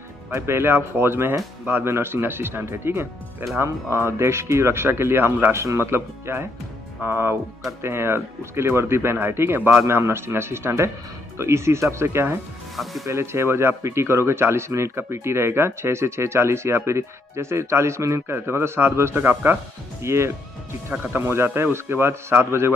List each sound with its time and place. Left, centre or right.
0.3 s speech: right
21.0 s speech: right